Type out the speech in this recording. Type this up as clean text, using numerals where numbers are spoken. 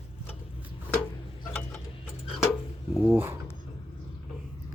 โอ้